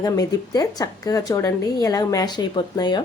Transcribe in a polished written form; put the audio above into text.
మెదిపితే చక్కగా చూడండి ఎలా మ్యాష్ అయిపోతున్నాయో.